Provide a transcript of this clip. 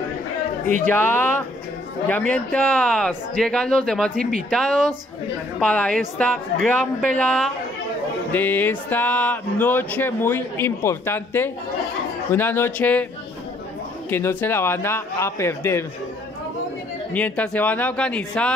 Y ya mientras llegan los demás invitados para esta gran velada de esta noche muy importante, una noche que no se la van a perder. Mientras se van a organizar.